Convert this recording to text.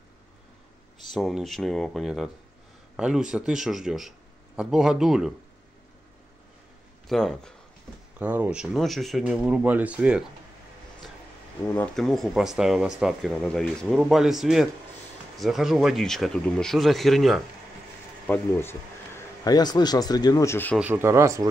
Солнечный окунь этот. А Люся, ты что ждешь? От бога дулю. Так, короче, ночью сегодня вырубали свет. Вон Артемуху поставил, остатки надо доесть. Вырубали свет. Захожу, водичка тут, думаю, что за херня в подносе. А я слышал среди ночи, что что-то раз, вроде.